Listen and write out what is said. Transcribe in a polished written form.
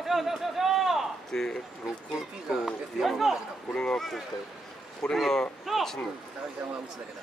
で、6と4、これが交代、これが8になった。高木さんは打つだけだ。